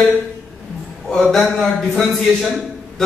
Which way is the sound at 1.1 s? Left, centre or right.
Centre.